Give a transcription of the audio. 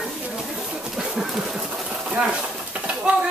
Juist. Oké.